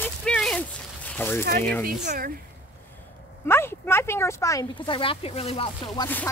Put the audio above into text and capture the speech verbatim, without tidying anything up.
Experience. How are your How's your hands? finger? My my finger's fine because I wrapped it really well, so it wasn't.